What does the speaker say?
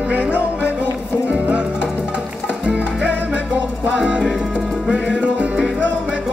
Que no me confundan, que me comparen, pero que no me